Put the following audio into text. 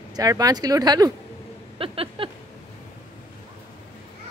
4-5 kilo उठा लूँ।